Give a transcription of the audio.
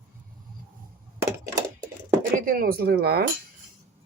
Рідину злила.